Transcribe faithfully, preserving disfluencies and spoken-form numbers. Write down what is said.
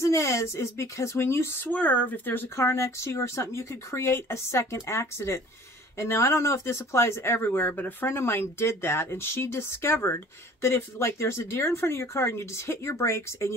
Is, is because when you swerve, if there's a car next to you or something, you could create a second accident. And now I don't know if this applies everywhere, but a friend of mine did that, and she discovered that if like there's a deer in front of your car and you just hit your brakes and you